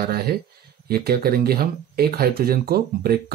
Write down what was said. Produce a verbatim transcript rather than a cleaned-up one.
रहा है। ये क्या करेंगे हम, एक हाइड्रोजन को ब्रेक।